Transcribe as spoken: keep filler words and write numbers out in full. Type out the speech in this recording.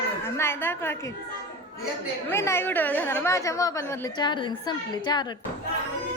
नाही, दाखवा की. मी नाही व्हिडिओ घेणार, माझ्या मोबाईल मधले चार्जिंग संपली चार.